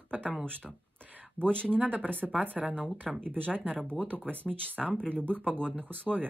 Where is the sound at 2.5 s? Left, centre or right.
Right.